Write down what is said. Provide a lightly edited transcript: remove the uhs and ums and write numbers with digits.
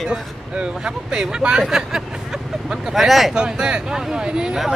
Hắp báu pể báu ꞌpán. ꞌMắn ꞌcọ pé thông té.